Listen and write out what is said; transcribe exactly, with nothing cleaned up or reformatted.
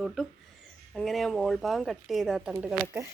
അങ്ങനെ ആ മോൾ ഭാഗം കട്ട് ചെയ്ത ആ തണ്ടുകളൊക്കെ.